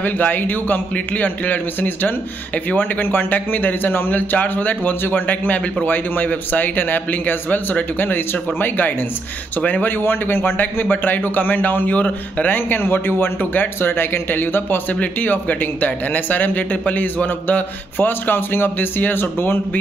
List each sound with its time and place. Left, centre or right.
0.0 s a man's voice: left